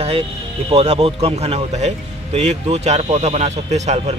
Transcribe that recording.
है। ये पौधा बहुत कम घना होता है, तो 1, 2, 4 पौधा बना सकते हैं साल भर।